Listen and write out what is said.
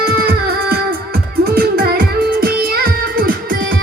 മുമ്പരമ്പിയ മുത്ത്.